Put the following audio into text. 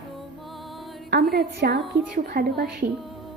আমরা যা কিছু ভালোবাসি।